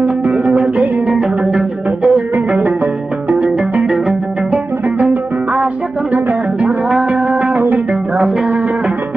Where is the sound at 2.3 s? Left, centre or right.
Right.